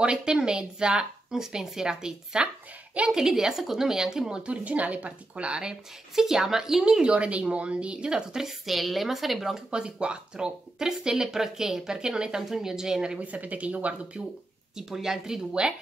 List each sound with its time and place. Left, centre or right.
0.0 s speech: centre
9.8 s speech: centre
13.2 s speech: right
14.8 s speech: centre